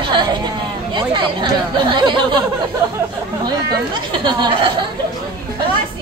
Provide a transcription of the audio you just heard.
唔可以咁㗎。唔可以咁咩？